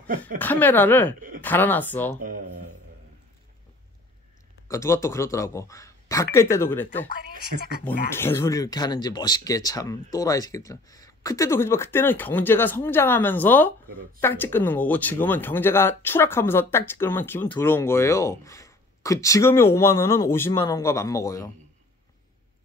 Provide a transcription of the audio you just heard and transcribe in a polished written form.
카메라를 달아놨어. 그러니까 누가 또 그러더라고. 박근혜 때도 그랬대. 뭔 개소리 이렇게 하는지 멋있게 참 또라이 새끼들. 그때도 그렇지만 그때는 경제가 성장하면서 그렇죠. 딱지 끊는 거고 지금은 경제가 추락하면서 딱지 끊으면 기분 더러운 거예요. 그 지금의 5만 원은 50만 원과 맞먹어요.